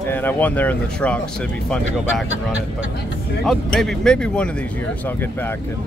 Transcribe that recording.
And I won there in the trucks. It'd be fun to go back and run it, but maybe one of these years I'll get back and